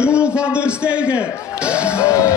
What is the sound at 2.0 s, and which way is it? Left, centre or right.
Music, left.